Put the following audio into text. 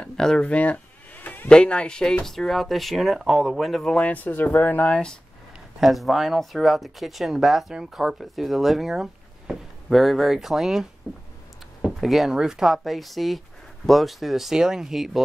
Another vent. Day-night shades throughout this unit. All the window valances are very nice. Has vinyl throughout the kitchen, bathroom, carpet through the living room. Very, very clean. Again, rooftop AC blows through the ceiling, heat blows.